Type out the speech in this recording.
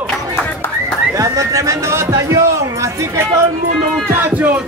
Dando tremendo batallón, así que todo el mundo, muchachos.